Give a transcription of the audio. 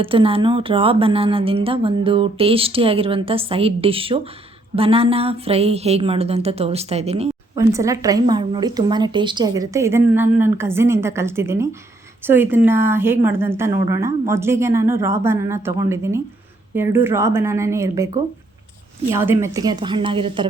ಇವತ್ತು ನಾನು ರಾ ಬನಾನಾದಿಂದ ಒಂದು ಟೇಸ್ಟಿಯಾಗಿರುವಂಥ side dish banana fry ಹೇಗೆ ಮಾಡೋದು ಅಂತ ತೋರಿಸ್ತಾ ಇದ್ದೀನಿ. ಒಂದು ಸಲ ಟ್ರೈ ಮಾಡಿ ನೋಡಿ, ತುಂಬಾ ಟೇಸ್ಟಿಯಾಗಿರುತ್ತೆ. ಇದನ್ನು ನಾನು ನನ್ನ ಕಸಿನಿಂದ ಕಲ್ತಿದ್ದೀನಿ. ಸೊ ಇದನ್ನು ಹೇಗೆ ಮಾಡೋದು ಅಂತ ನೋಡೋಣ. ಮೊದಲಿಗೆ ನಾನು ರಾ ಬನಾನ ತೊಗೊಂಡಿದ್ದೀನಿ. ಎರಡು ರಾ ಬನಾನಾನೇ ಇರಬೇಕು, ಯಾವುದೇ ಮೆತ್ತಗೆ ಅಥವಾ ಹಣ್ಣಾಗಿರೋ ಥರ.